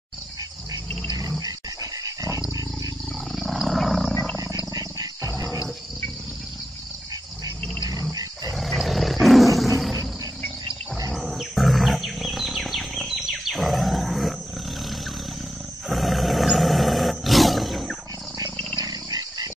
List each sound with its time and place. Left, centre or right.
1.4 s dog: right
3.3 s wild animals: centre
4.7 s wild animals: right
8.5 s roar: centre
11.1 s wild animals: centre
15.9 s roar: centre
18.8 s dog: right